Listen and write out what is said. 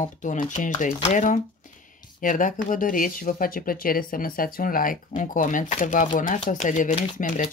81520. Iar dacă vă doriți și vă face plăcere să-mi lăsați un like, un coment, să vă abonați sau să deveniți membri.